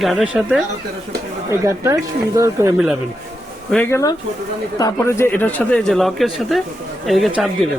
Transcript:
গার্ডের সাথে এই গার্ডটা সুন্দর করে মিলাবেন, হয়ে গেল। তারপরে যে এটার সাথে এই যে লকের সাথে এদিকে চাপ দিবেন।